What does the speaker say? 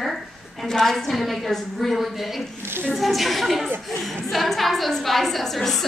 And guys tend to make theirs really big. But sometimes those biceps are so